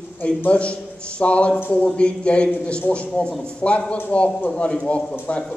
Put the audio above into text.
a much solid 4-beat gait, and this horse is going from a flat foot walk to a running walk to a flat foot.